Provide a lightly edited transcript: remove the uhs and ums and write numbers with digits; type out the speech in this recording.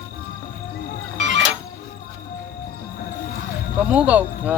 તો હું કહું.